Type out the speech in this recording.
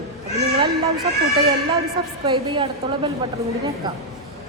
അപ്പോൾ നിങ്ങളെല്ലാവരും സപ്പോർട്ട് ചെയ്യുക, എല്ലാവരും സബ്സ്ക്രൈബ് ചെയ്യുക, അടുത്തുള്ള ബെൽ ബട്ടൺ കൂടി ഞെക്കാം.